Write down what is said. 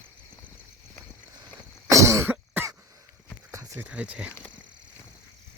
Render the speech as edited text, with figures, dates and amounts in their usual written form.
ખાંસી થાય છે.